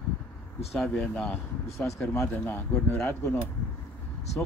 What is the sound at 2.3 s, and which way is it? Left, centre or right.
Speech, left.